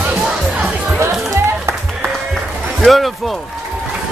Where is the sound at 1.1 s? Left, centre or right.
Centre.